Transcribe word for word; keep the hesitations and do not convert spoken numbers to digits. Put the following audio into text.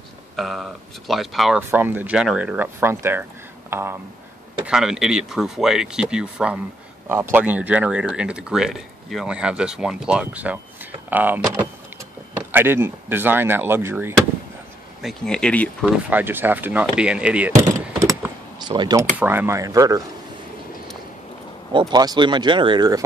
uh, supplies power from the generator up front there. Um, kind of an idiot-proof way to keep you from uh, plugging your generator into the grid. You only have this one plug, so um, I didn't design that luxury, making it idiot-proof. I just have to not be an idiot so I don't fry my inverter, or possibly my generator if